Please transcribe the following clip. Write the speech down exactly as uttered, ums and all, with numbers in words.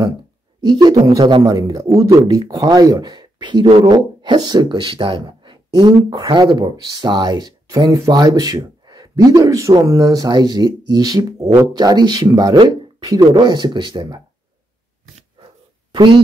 이게 동사단 말입니다. Would require, 필요로 했을 것이다. Incredible size twenty-five shoe. 믿을 수 없는 사이즈 이십오짜리 신발을 필요로 했을 것이다.